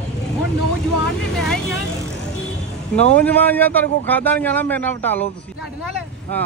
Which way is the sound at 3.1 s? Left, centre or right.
Centre.